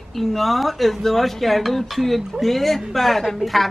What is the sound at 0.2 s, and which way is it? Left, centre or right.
A woman's voice, centre.